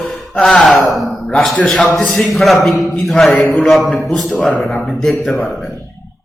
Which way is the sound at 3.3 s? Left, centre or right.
Left.